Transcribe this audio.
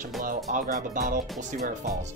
Below. I'll grab a bottle. We'll see where it falls.